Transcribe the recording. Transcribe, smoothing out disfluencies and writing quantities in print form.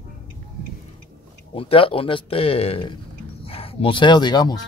Un museo, digamos.